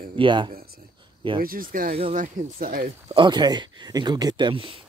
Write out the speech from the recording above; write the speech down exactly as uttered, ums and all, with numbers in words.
Yeah. Yeah. We just gotta go back inside. Okay, and go get them.